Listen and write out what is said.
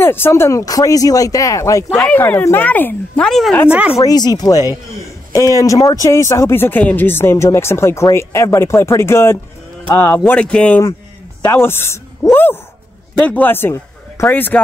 Something crazy like that. Like that kind of play. Madden. Not even That's a crazy play. And Ja'Marr Chase, I hope he's okay in Jesus' name. Joe Mixon played great. Everybody played pretty good. What a game. That was, woo, big blessing. Praise God.